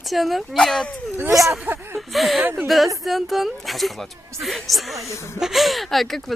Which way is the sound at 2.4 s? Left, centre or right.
Right.